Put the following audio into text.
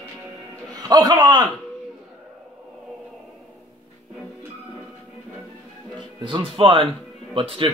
Oh, come on! This one's fun, but stupid.